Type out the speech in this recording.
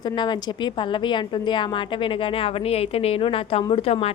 అని చెప్పి పల్లవి అంటుంది. ఆ మాట వినగానే అవని అయితే నేను నా తమ్ముడితో.